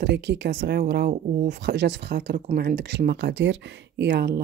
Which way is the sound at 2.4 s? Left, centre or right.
Right.